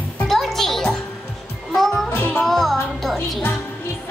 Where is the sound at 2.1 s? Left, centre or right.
Left.